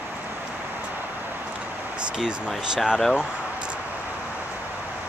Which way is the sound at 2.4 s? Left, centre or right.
Centre.